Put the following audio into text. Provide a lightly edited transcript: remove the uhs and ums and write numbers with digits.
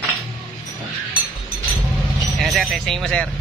Ayan sir, testing mo sir.